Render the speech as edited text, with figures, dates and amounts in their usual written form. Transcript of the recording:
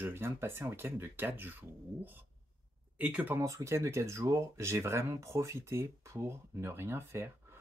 Je viens de passer un week-end de 4 jours et que pendant ce week-end de 4 jours, j'ai vraiment profité pour ne rien faire.